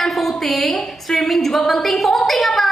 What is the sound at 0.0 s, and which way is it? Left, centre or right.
A woman's voice, centre.